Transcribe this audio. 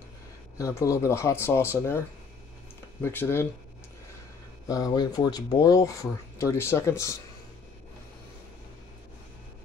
And I put a little bit of hot sauce in there. Mix it in. Waiting for it to boil for 30 seconds.